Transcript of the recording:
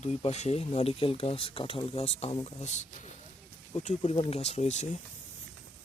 দুই পাশে নারিকেল গাছ, কাঁঠাল গাছ, আম গাছ, প্রচুর পরিমাণ গাছ রয়েছে।